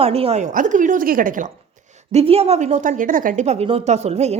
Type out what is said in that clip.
அநியாயம். அதுக்கு வினோத்துக்கே கிடைக்கலாம். திவ்யாவா வினோத்தான்னு கேட்டால் நான் கண்டிப்பாக வினோத் தான் சொல்வேன்.